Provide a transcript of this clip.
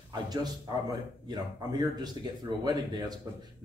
I'm here just to get through a wedding dance, but.